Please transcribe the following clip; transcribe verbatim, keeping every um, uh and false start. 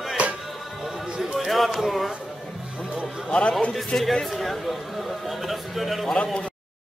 Ne attın ona? Arap çekti. Arap.